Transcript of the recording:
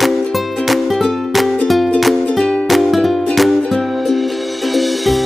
(no speech)